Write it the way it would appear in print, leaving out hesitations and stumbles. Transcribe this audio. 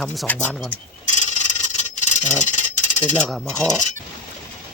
ำสองบานก่อน นะครับ เสร็จแล้วก็มาเคาะ